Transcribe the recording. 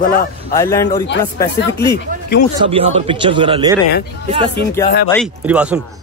वाला आइलैंड और इतना स्पेसिफिकली क्यों सब यहाँ पर पिक्चर्स वगैरह ले रहे हैं, इसका सीन क्या है भाई? मेरी बात सुन।